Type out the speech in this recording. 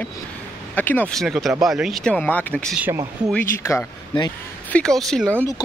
Aqui na oficina que eu trabalho, a gente tem uma máquina que se chama Widecar, né? Fica oscilando.